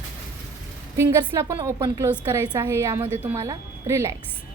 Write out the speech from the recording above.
फिंगर्सला पण open close करायचं आहे यामध्ये तुम्हाला. रिलॅक्स.